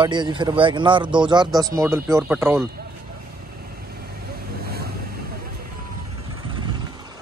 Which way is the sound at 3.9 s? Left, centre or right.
Right.